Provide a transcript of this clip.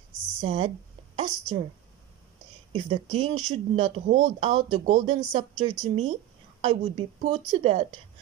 Said Esther, "If the king should not hold out the golden scepter to me, I would be put to death.